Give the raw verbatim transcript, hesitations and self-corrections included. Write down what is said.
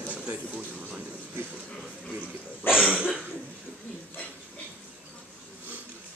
I played your board behind it. It's beautiful. Really good.